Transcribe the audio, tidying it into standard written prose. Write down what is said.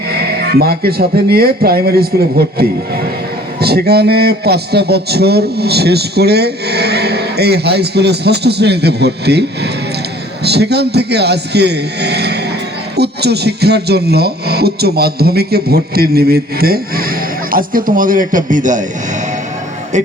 মাকে সাথে নিয়ে প্রাইমারি স্কুলে ভর্তি, সেখানে 5টা বছর শেষ করে এই হাই স্কুলে ষষ্ঠ শ্রেণীতে ভর্তি। সেখান থেকে আজকে উচ্চ শিক্ষার জন্য উচ্চ মাধ্যমিকে ভর্তির নিমিত্তে আজকে তোমাদের একটা বিদায়।